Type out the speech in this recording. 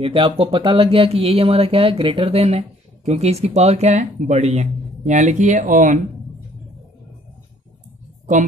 तो आपको पता लग गया कि यही हमारा क्या है, ग्रेटर देन है, क्योंकि इसकी पावर क्या है, बड़ी है। यहाँ लिखिए ऑन।